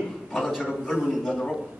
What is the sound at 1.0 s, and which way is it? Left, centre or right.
Speech, centre.